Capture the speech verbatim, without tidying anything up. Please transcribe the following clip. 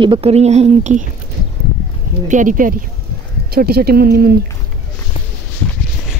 ये बकरियां हैं इनकी, प्यारी प्यारी, छोटी छोटी, मुन्नी मुन्नी।